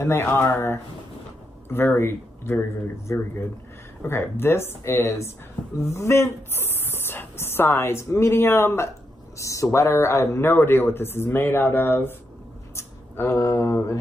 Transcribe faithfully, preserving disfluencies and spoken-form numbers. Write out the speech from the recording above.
And they are very, very, very, very good. Okay, this is Vince size medium sweater. I have no idea what this is made out of. Um, it